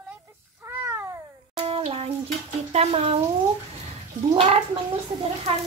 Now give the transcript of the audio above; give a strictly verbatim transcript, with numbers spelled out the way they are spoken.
Lanjut kita mau buat menu sederhana.